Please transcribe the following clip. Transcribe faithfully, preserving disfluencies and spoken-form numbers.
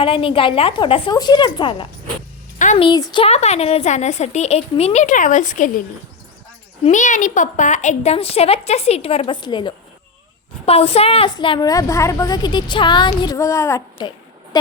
मला निघायला थोडासा उशीरच झाला. आम्ही चहा पाण्याला जाण्यासाठी एक मिनी ट्रॅव्हल्स केलेली. मी आणि पप्पा एकदम शेवटच्या सीटवर बसलेलो. पावसाळा असल्यामुळे बाहेर बघा किती छान हिरवगार वाटतंय.